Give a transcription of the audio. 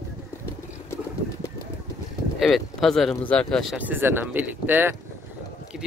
Evet, pazarımız arkadaşlar sizlerle birlikte.